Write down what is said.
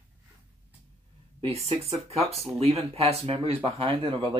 The Six of Cups, leaving past memories behind in a relationship.